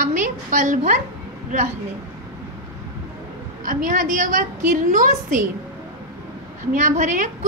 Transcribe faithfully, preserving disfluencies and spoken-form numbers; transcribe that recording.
में पल भर रह ले। अब यहाँ दिया हुआ किरणों से, हम यहाँ भरे हैं।